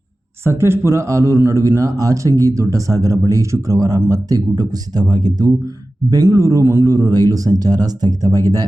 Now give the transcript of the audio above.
ಸಕಲೇಶಪುರ ಆಲೂರು ನಡುವಿನ ಆಚಂಗಿ ದೊಡ್ಡಸಾಗರ ಬಳಿ ಶುಕ್ರವಾರ ಮತ್ತೆ ಗುಡ್ಡ ಕುಸಿತವಾಗಿದ್ದು, ಬೆಂಗಳೂರು ಮಂಗಳೂರು ರೈಲು ಸಂಚಾರ ಸ್ಥಗಿತವಾಗಿದೆ.